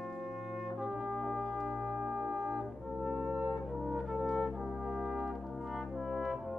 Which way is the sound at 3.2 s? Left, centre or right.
Centre.